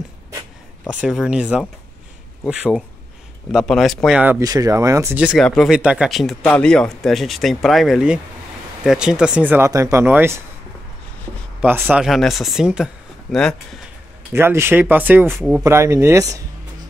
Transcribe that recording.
Passei o vernizão. Ficou show. Dá pra nós pôr a bicha já. Mas antes disso, galera, aproveitar que a tinta tá ali, ó. A gente tem prime ali. Tem a tinta cinza lá também pra nós passar já nessa cinta, né? Já lixei, passei o prime nesse.